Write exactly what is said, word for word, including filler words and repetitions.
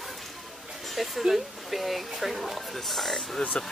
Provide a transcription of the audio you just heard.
This is a big freaking golf cart. This is a